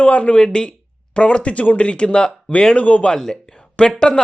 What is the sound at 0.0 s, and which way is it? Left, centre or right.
Speech, left.